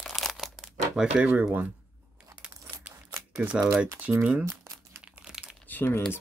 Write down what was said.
My favorite one. Because I like Jimin. Chimmy is